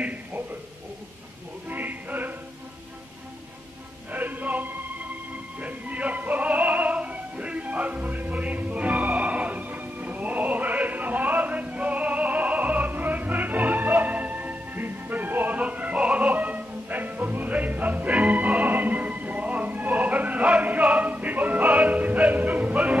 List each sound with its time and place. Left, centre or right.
0.0 s a sound: right
1.7 s music: right
4.1 s music: right
5.6 s opera: right